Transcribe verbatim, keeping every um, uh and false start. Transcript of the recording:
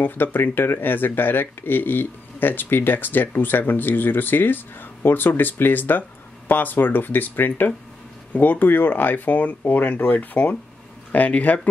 Of the printer as a direct A E H P DeskJet two seven zero zero series. Also displays the password of this printer. Go to your iPhone or Android phone and you have to